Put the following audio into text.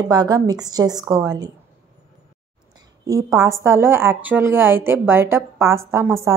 బాగా మిక్స్ చేసుకోవాలి. ఈ పాస్తాలో యాక్చువల్గా అయితే బయట పాస్తా మసాలా.